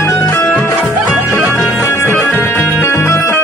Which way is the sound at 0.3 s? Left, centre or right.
Left.